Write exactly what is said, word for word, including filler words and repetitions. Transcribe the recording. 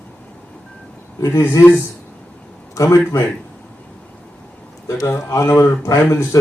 It is his commitment that our Honorable Prime Minister.